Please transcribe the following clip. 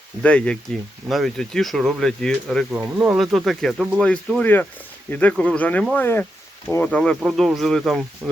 Деякі, навіть оті, що роблять і рекламу. Ну, але то таке, то була історія, і декого вже немає. От, але продовжили там.